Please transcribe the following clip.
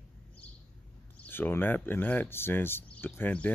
So in that sense, the pandemic.